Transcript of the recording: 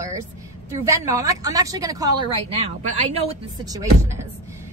through Venmo. I'm actually going to call her right now, but I know what the situation is.